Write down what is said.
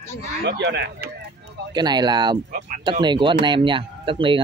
Bóp vô nè. Cái này là tất niên của anh em nha, tất niên.